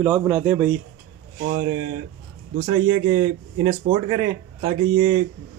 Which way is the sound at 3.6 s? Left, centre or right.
Centre.